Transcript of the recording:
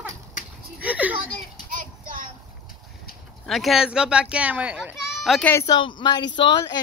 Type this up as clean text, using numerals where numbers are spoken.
She just got her egg down. Okay, let's go back in. Okay, so Marisol and